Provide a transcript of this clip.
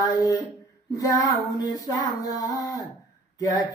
जाऊन सांगा त्या.